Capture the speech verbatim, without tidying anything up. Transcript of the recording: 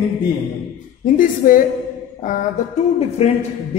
D N A. In this way, uh, the two different